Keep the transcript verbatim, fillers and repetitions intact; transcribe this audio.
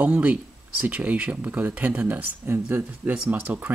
Only situation we call it tenderness, and that, that's muscle cramp.